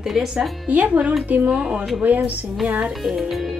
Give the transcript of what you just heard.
Interesa. Y ya por último os voy a enseñar el